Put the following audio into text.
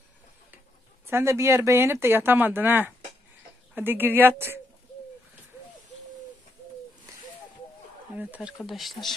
Sen de bir yer beğenip de yatamadın ha. Hadi gir yat. Evet arkadaşlar.